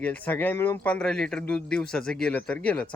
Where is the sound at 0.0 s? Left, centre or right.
Centre.